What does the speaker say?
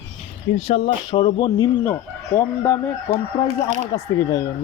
ইনশাল্লাহ সর্বনিম্ন কম দামে কম প্রাইসে আমার কাছ থেকে পাইবেন।